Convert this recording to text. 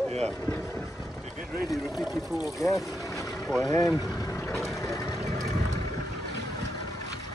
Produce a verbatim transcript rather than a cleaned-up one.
Yeah. So get ready, Rafiki, for gas, for a hand.